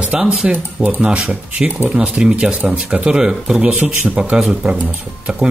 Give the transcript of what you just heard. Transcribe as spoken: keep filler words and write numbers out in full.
Метеостанции, вот наши, чик, вот у нас три метеостанции, которые круглосуточно показывают прогноз. Вот в таком.